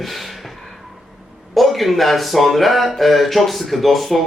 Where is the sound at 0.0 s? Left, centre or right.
Centre.